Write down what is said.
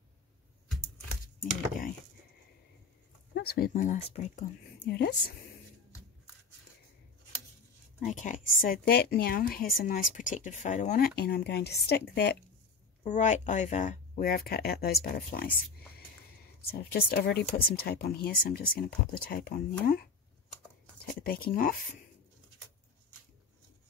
There we go. That's where's my last spread gone. There it is. Okay, so that now has a nice protected photo on it, and I'm going to stick that right over where I've cut out those butterflies. So I've already put some tape on here, so I'm just going to pop the tape on now. Take the backing off.